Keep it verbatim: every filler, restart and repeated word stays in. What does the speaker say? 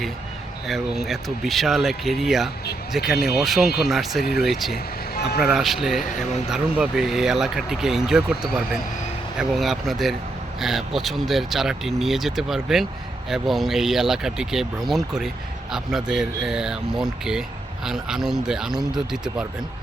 এবং এত বিশাল এক এরিয়া যেখানে অসংখ্য নার্সারি রয়েছে। আপনারা আসলে এবং দারুণভাবে এই এলাকাটিকে এনজয় করতে পারবেন এবং আপনাদের পছন্দের চারাটি নিয়ে যেতে পারবেন এবং এই এলাকাটিকে ভ্রমণ করে আপনাদের মনকে আনন্দে আনন্দ দিতে পারবেন।